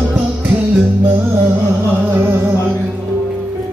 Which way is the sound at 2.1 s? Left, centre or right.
Right.